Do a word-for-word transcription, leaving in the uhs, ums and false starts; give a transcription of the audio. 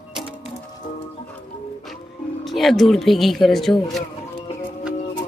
ક્યાં ધૂળ ભેગી કરે જો.